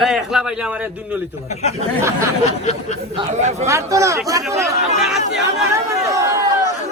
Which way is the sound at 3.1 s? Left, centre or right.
Right.